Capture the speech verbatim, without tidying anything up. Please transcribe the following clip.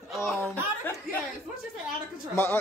Um, Out of, yes, what you say? Out of control. My.